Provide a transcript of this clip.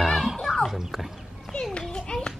Dâm cảnh.